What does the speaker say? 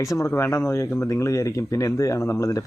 പൈസ മുടക്ക് വേണ്ടെന്ന് ചോദിക്കുമ്പോൾ നിങ്ങൾ വിചാരിക്കും പിന്നെ എന്താണ് നമ്മളിതിന്റെ.